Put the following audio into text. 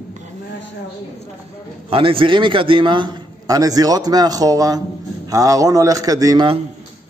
הנזירים מקדימה, הנזירות מאחורה, הארון הולך קדימה.